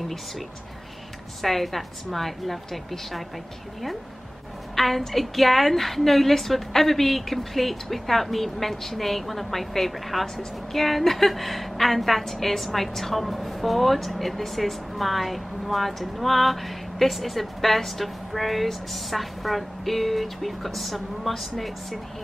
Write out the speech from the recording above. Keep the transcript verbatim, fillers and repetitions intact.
Sweet. So that's my Love Don't Be Shy by Kilian. And again, no list would ever be complete without me mentioning one of my favorite houses again, and that is my Tom Ford. This is my Noir de Noir. This is a burst of rose, saffron, oud. We've got some moss notes in here.